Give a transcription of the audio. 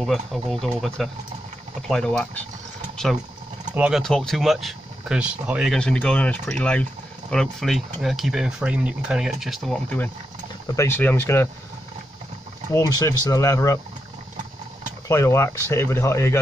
I will go over to apply the wax. So I'm not going to talk too much because the hot air gun's going to be going and it's pretty loud, but hopefully I'm going to keep it in frame and you can kind of get the gist of what I'm doing. But basically I'm just going to warm the surface of the leather up, apply the wax, hit it with the hot air gun.